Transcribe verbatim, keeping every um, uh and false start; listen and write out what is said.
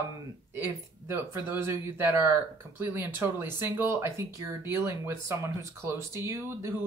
Um, if the, for those of you that are completely and totally single, I think you're dealing with someone who's close to you, who